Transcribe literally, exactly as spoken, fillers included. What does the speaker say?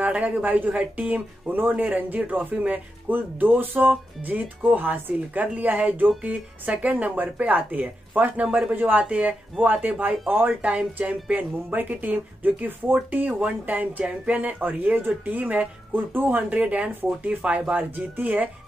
कर्नाटका की भाई जो है टीम, उन्होंने रणजी ट्रॉफी में कुल दो सौ जीत को हासिल कर लिया है, जो कि सेकंड नंबर पे आती है। फर्स्ट नंबर पे जो आते हैं वो आते हैं भाई all time champion Mumbai की टीम, जो कि इकतालीस टाइम चैंपियन है और ये जो टीम है कुल दो सौ पैंतालीस बार जीती है।